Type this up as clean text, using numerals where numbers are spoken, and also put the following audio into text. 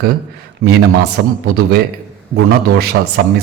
മീനമാസം പൊതുവെ ഗുണദോഷ.